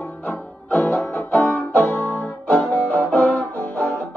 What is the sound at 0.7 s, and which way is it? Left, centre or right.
Music, left.